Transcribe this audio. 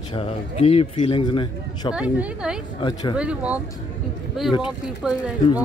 اچھا، کی فیلنگز نیں shopping؟ Very nice. اچھا۔ Very warm, very warm people and